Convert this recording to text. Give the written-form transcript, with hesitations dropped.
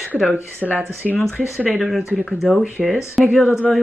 Cadeautjes te laten zien. Want gisteren deden we natuurlijk cadeautjes. En ik wil dat wel heel